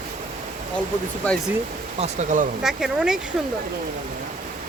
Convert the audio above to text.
অল্প কিছু পাইছি, পাঁচটা কালার হবে। দেখেন, অনেক সুন্দর।